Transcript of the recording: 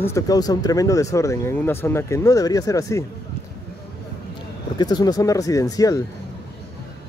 Esto causa un tremendo desorden en una zona que no debería ser así, porque esta es una zona residencial.